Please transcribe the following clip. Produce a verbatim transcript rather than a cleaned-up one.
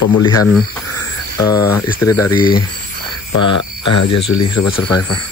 Pemulihan uh, istri dari Pak uh, Jazuli, Sobat Survivor.